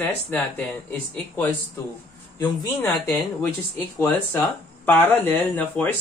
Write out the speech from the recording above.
S natin is equals to yung V natin, which is equal sa parallel na force.